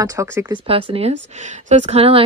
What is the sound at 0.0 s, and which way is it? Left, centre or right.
Speech, centre.